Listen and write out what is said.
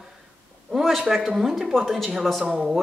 Um aspecto muito importante em relação ao